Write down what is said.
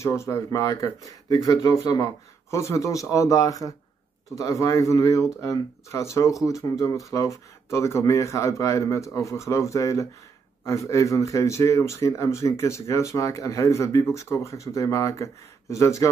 Shorts blijf ik maken. Dikke vet love allemaal. God is met ons alle dagen tot de ervaring van de wereld. En het gaat zo goed momenteel met geloof dat ik wat meer ga uitbreiden met over geloof delen. Evangeliseren misschien. En misschien christelijke raps maken. En hele vet beatbox cover ga ik zo meteen maken. Dus let's go.